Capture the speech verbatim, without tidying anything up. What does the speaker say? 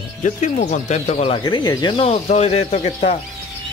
Yo estoy muy contento con la cría. Yo no soy de esto que está.